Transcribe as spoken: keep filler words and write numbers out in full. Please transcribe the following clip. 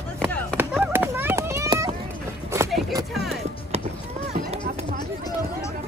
Let's go. Don't hold my hand. Take your time.